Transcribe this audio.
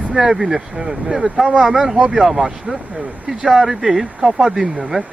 İzleyebilir. Değil mi? Tamamen hobi amaçlı. Evet. Ticari değil, kafa dinleme.